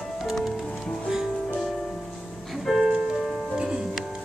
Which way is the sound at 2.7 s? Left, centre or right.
Centre.